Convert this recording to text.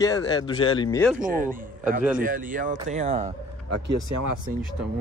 É do GLI mesmo? GLI. É do GLI. A GLI, ela tem a... Aqui assim ela acende.